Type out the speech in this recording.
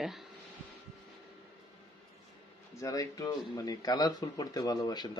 যারা একটু মানে কালারফুল পড়তে ভালোবাসেন।